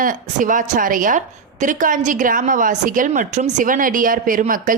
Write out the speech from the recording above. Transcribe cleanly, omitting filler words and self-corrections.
சிவாச்சாரியார், திருக்காஞ்சி கிராமவாசிகள் மற்றும் சிவனடியார் பெருமக்கள்.